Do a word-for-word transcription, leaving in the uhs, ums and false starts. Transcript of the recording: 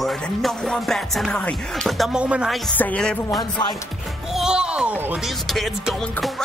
And no one bats an eye. But the moment I say it, everyone's like, whoa, this kid's going crazy.